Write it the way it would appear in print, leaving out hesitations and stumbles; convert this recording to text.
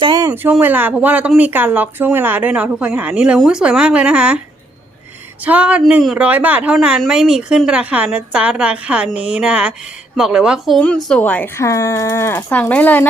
จ้งช่วงเวลาเพราะว่าเราต้องมีการล็อกช่วงเวลาด้วยเนาะทุกคนค่ะนี่เลยอุ้ยสวยมากเลยนะคะ ช่อ100 บาทเท่านั้นไม่มีขึ้นราคานะจ๊ะราคานี้นะคะ บอกเลยว่าคุ้มสวยค่ะ สั่งได้เลยนะ